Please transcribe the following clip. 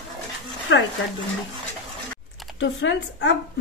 Fry कर दूंगी। तो फ्रेंड्स, अब